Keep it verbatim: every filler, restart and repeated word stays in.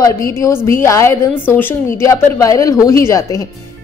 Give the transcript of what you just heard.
और वीडियोस भी आए दिन सोशल मीडिया पर वायरल हो ही जाते हैं।